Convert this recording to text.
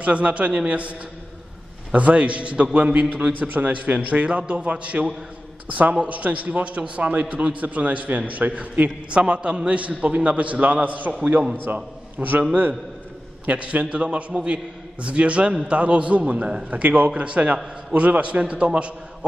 Przeznaczeniem jest wejść do głębin Trójcy Przenajświętszej, radować się szczęśliwością samej Trójcy Przenajświętszej. I sama ta myśl powinna być dla nas szokująca, że my, jak święty Tomasz mówi, zwierzęta rozumne, takiego określenia używa święty Tomasz.